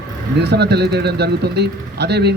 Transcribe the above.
నిరసన తెలియజేయడం జరుగుతుంది. అదేవిధంగా.